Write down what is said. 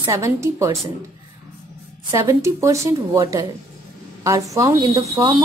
70% water are found in the form.